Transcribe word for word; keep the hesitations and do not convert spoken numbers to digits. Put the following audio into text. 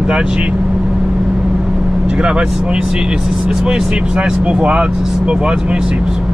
De, de gravar esses municípios, esses, esses municípios, né? Esses povoados, esses povoados e municípios.